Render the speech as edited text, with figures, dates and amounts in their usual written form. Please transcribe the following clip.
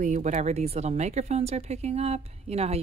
Whatever these little microphones are picking up, you know how you